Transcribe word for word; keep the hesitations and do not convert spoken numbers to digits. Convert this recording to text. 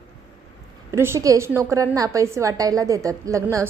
ऋषिकेश नोकरांना पैसे वाटायला देतात. लग्न.